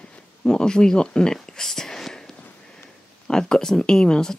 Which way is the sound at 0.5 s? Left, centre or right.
Centre.